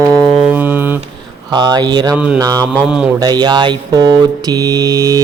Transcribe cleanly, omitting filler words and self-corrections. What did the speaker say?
ஆயிரம் நாமம் உடையாய் போற்றி.